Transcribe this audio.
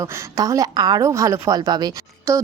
তাহলে আরও ভালো ফল পাবে। তো।